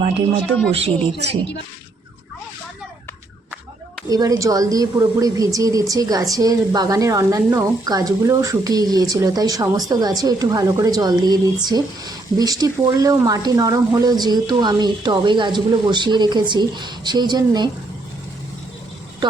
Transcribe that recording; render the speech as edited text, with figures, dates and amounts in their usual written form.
মাটির মধ্যে বসিয়ে দিচ্ছি। এবারে জল দিয়ে পুরোপুরি ভিজিয়ে দিচ্ছি। গাছের বাগানের অন্যান্য গাছগুলোও শুকিয়ে গিয়েছিল, তাই সমস্ত গাছে একটু ভালো করে জল দিয়ে দিচ্ছি। বৃষ্টি পড়লেও মাটি নরম হলেও যেহেতু আমি টবে গাছগুলো বসিয়ে রেখেছি, সেই জন্যে।